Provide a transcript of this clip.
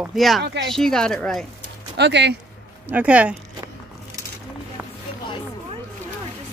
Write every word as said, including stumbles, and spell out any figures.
Okay. Yeah, she got it right. Okay. Okay.